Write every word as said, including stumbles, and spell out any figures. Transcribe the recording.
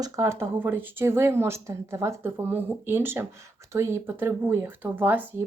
Карта говорить, що і ви можете надавати допомогу іншим, хто її потребує, хто вас її.